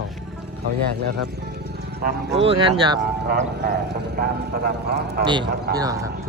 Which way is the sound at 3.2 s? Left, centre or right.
Right.